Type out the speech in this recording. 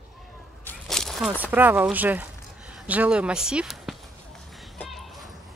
Вот справа уже жилой массив.